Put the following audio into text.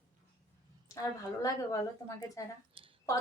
আর ভালো লাগে বলো তোমাকে ছাড়া?